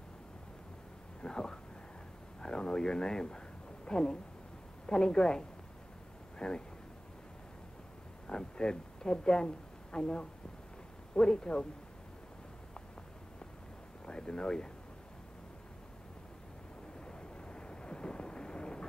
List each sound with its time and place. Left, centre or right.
1.2 s a sound: left
4.8 s a woman's voice: left
8.3 s a woman's voice: left
14.0 s speech: left
17.0 s vehicle: left